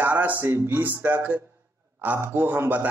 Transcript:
11 से 20 तक आपको हम बता।